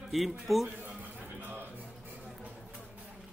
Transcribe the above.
Input.